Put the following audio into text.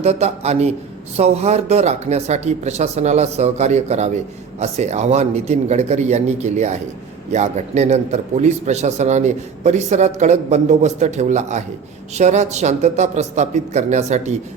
शांतता आणि सौहार्द राखण्यासाठी प्रशासनाला सहकार्य करावे, असे आवाहन नितीन गडकरी यांनी केले आहे. या घटनेनंतर पोलीस प्रशासनाने परिसरात कडक बंदोबस्त ठेवला आहे. शहरात शांतता प्रस्थापित करण्यासाठी.